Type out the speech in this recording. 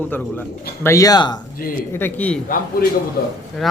কবুতরগুলা। ভাইয়া জি। এটা কি? রামপুরি কবুতর।